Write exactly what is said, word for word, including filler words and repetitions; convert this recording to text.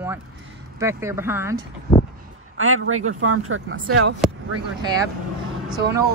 Want back there behind. I have a regular farm truck myself, regular cab, so I know.